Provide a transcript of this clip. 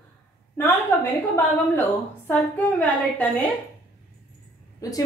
నాలుక వెనుక భాగంలో సర్కమ్ వ్యాలెట్ అనే రుచి.